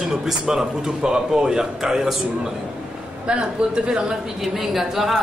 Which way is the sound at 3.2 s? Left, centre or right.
Right.